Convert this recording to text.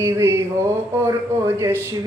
हो और ओजस्वी।